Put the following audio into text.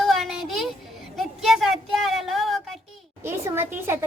అనేది నిత్య సత్యాలలో ఒకటి. ఈ సుమతి.